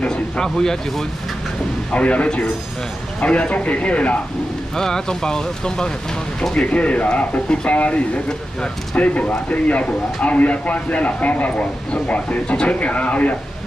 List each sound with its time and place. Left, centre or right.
0.0 s speech: centre
1.9 s speech: left
4.7 s speech: centre
6.5 s speech: left